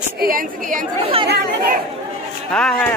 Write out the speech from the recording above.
Hai, hai.